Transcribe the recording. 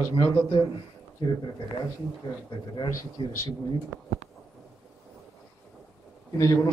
Σεβασμιώτατε, κύριε Περιφερειάρχη, κύριε Αντιπεριφερειάρχη, κύριε Σύμβουλοι, είναι γεγονός.